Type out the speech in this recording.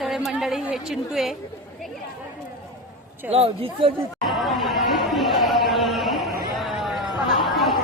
सगळे मंडळी, हे चिंटू आहे. चलो.